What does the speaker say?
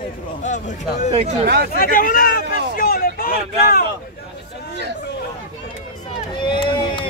Thank you. Andiamo una pensione, porca!